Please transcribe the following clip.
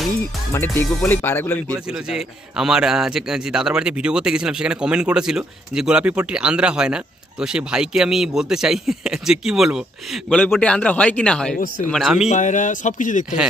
আমি মানে দেখবো বলেই পায়রাগুলো আমি পেয়েছিল যে আমার যে দাদার বাড়িতে ভিডিও করতে গেছিলাম সেখানে কমেন্ট করেছিল যে গোলাপি পট্টির আন্দ্রা হয় না। তো সে ভাইকে আমি বলতে চাই যে কি বলবো, গোলাপি পট্টি আন্দ্রা হয় কি না হয়, মানে আমি পায়রা সবকিছু দেখতে হবে।